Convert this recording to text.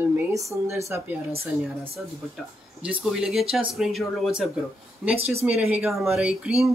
में सुंदर सा प्यारा सा न्यारा सा दुपट्टा, जिसको भी लगे अच्छा स्क्रीनशॉट लो, व्हाट्सएप करो। नेक्स्ट इसमें रहेगा हमारा एक क्रीम।